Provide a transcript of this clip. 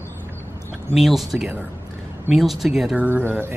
Meals together. Meals together.